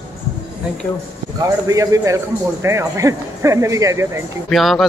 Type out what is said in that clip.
Thank you. Guard भैया भी welcome बोलते हैं यहाँ पे, मैंने भी कह दिया thank you. यहाँ का।